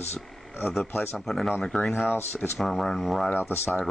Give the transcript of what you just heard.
Of the place I'm putting it on the greenhouse, it's going to run right out the side.